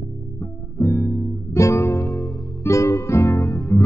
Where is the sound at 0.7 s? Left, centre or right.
Left.